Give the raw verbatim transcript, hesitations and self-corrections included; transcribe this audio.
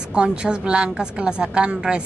Conchas blancas que las sacan recién.